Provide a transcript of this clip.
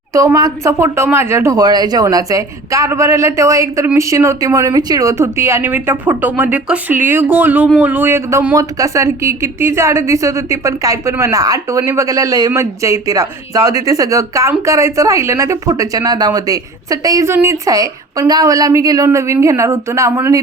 तो मागचा फोटो माझ्या ढवळ्या जेवणाचा आहे. कारभाराला तेव्हा एकतर मिशी नव्हती म्हणून मी चिडवत होती आणि मी त्या फोटोमध्ये कसली गोलू मोलू एकदम मोदकासारखी किती जाड दिसत होती. पण काय पण म्हणा, आठवणी बघायला लय मज्जा येते राव. जाऊ दे, ते सगळं काम करायचं राहिलं ना ते फोटोच्या नादामध्ये. चटई जुनीच आहे, पण गावाला आम्ही गेलो नवीन घेणार होतो ना म्हणून.